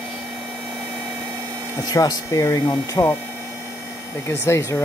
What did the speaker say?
A thrust bearing on top, because these are